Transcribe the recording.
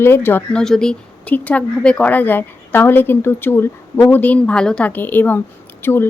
চুলের যত্ন যদি ঠিকঠাকভাবে করা যায় তাহলে কিন্তু চুল বহুদিন ভালো থাকে এবং চুল।